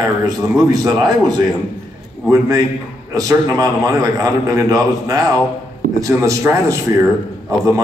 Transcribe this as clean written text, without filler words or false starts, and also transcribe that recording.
Barriers of the movies that I was in would make a certain amount of money, like $100 million. Now it's in the stratosphere of the money.